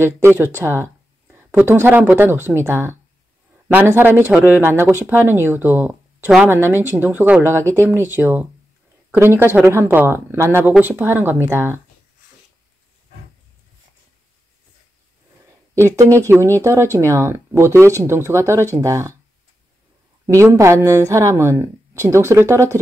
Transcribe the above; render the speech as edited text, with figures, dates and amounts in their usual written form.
때조차 보통 사람보다 높습니다. 많은 사람이 저를 만나고 싶어하는 이유도 저와 만나면 진동수가 올라가기 때문이지요. 그러니까 저를 한번 만나보고 싶어 하는 겁니다. 1등의 기운이 떨어지면 모두의 진동수가 떨어진다. 미움받는 사람은 진동수를 떨어뜨리는